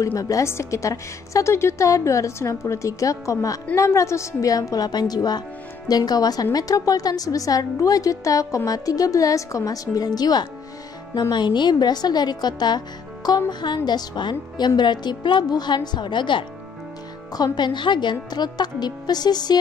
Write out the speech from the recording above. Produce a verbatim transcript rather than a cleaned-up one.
lima belas sekitar satu juta dua ratus enam puluh tiga koma enam sembilan delapan jiwa dan kawasan metropolitan sebesar dua juta tiga belas koma sembilan jiwa. Nama ini berasal dari kota København yang berarti pelabuhan saudagar. Copenhagen terletak di pesisir.